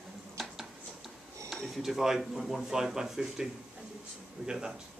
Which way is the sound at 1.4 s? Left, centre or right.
Centre.